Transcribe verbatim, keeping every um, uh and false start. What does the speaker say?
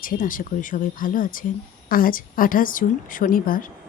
আশা করি সবাই ভালো আছেন। আজ আঠাশ জুন শনিবার।